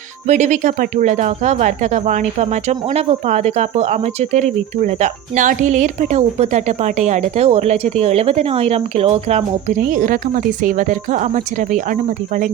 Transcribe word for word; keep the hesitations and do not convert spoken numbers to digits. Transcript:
விடுவிக்கப்பட்டுள்ளதாக வர்த்தக வாணிப மற்றும் உணவு பாதுகாப்பு அமைச்சு தெரிவித்துள்ளது. நாட்டில் ஏற்பட்ட உப்பு தட்டுப்பாட்டை அடுத்து ஒரு லட்சத்தி எழுபதனாயிரம் கிலோகிராம் உப்பினை இறக்குமதி செய்வதற்கு அமைச்சரவை அனுமதி வழங்கி.